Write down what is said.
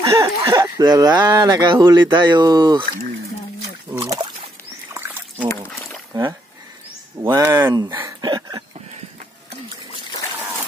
Tara, nakahuli tayo. Oh. Ha? One.